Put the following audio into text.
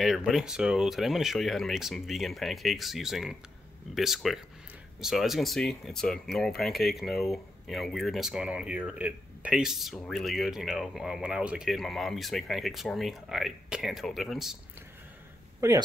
Hey everybody, so today I'm going to show you how to make some vegan pancakes using Bisquick. So as you can see, it's a normal pancake, no weirdness going on here. It tastes really good. When I was a kid, my mom used to make pancakes for me. I can't tell the difference. But yeah,